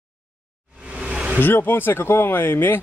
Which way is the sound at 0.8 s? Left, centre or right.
Right.